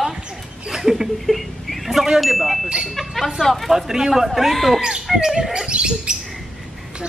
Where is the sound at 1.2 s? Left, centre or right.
Centre.